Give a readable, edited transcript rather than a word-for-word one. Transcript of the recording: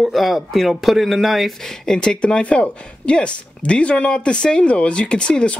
you know, put in a knife and take the knife out. Yes, these are not the same though. As you can see, this